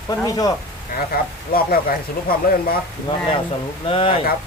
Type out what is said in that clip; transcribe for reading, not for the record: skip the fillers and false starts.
คนมีโชค เอาครับลอกแล้วก็ให้สรุปพร้อมเลยแมันบ่ ล็อกแล้วสรุปเลย ครับ